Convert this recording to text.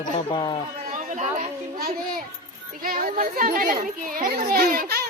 बाबा. ती काय उमर सांगायला लागली की.